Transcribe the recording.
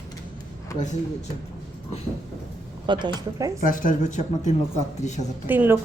Price কত আসবে price? প্রাইসটা আসবে হচ্ছে আপনার 3,38,000 টাকা। 3 লক্ষ।